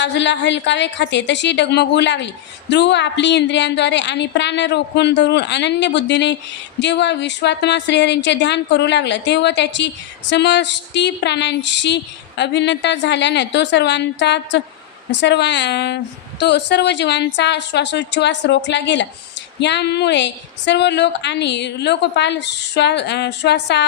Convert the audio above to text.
बाजूला हेलकावे खाते तशी डगमगू लागली. ध्रुव आपली इंद्रियांद्वारे आणि प्राण रोखून धरून अनन्य बुद्धीने जेव्हा विश्वात्मा श्रीहरींचे ध्यान करू लागला, तेव्हा त्याची समष्टी प्राणांशी अभिन्नता झाल्याने तो सर्व जीवांचा श्वासोच्छ्वास रोखला गेला. यामुळे सर्व लोक आणि लोकपाल श्वासा.